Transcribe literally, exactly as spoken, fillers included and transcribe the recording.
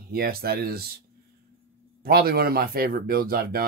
Yes, that is probably one of my favorite builds I've done.